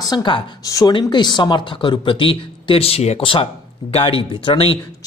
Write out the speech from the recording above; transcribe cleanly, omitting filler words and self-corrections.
आशंका स्वर्णिमकै समर्थकहरूप्रति तेर्सिएको छ। गाडीभित्र नै।